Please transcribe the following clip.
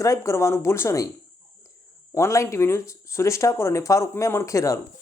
Subscribe કરવાનું ભૂલશો નહીં. Online TV news, Suresh Thakor અને ફારૂક મેમણ, ખેરાલુ.